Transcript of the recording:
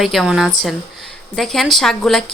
কেমন আছেন? দেখেন শাকগুলা।